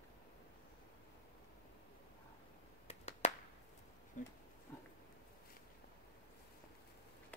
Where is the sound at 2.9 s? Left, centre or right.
Left.